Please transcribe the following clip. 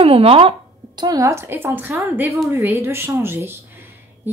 Le moment, ton autre est en train d'évoluer, de changer.